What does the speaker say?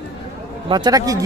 বাচ্চাটা কি?